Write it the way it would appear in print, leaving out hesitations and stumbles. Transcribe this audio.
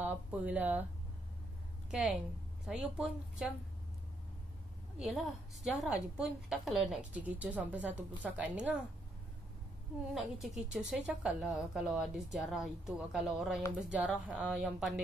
Apalah. Kan? Saya pun macam, yelah, sejarah je pun, takkanlah nak kecoh-kecoh sampai satu perpustakaan dengar. Nak kecoh-kecoh, saya cakap lah kalau ada sejarah itu, kalau orang yang bersejarah, yang pandai.